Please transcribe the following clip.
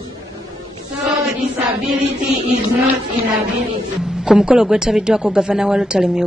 So disability is not inability. Ku mukolo gwetabiddwako gavana wa Rotary mu.